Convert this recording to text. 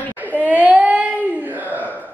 Hey. Yeah.